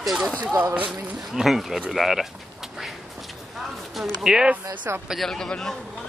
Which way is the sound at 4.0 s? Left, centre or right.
Centre.